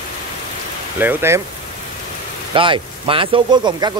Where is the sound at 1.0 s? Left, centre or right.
Centre.